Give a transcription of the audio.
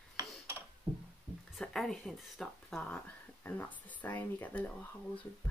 So anything to stop that. And that's the same, you get the little holes with